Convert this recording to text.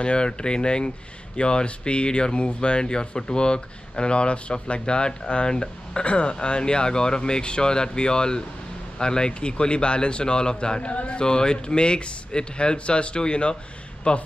Your training, your speed, your movement, your footwork, and a lot of stuff like that. And yeah, Gaurav makes sure that we all are like equally balanced in all of that. So it helps us to, you know, perform.